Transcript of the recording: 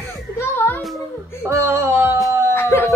Go on. Oh.